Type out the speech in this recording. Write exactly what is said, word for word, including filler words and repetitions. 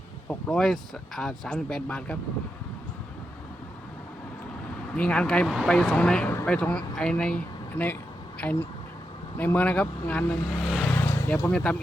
หกร้อยสามสิบแปดบาทครับ มีงานไกลไปส่งในไปส่งไอในในไอ ในเมืองนะครับ งานหนึ่ง เดี๋ยวผมจะทำ